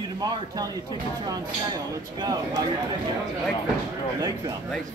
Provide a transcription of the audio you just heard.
Tomorrow telling you tickets are on sale. Let's go. Buy your tickets. Lakeville. Lakeville.